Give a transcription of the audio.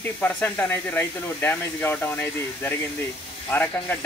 90% అనేది రైతులు డ్యామేజ్ కావటం అనేది జరిగింది. ఆ రకంగా.